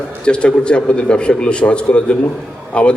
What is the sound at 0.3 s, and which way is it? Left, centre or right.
A man's voice, centre.